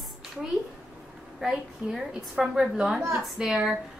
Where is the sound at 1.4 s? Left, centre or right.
Centre.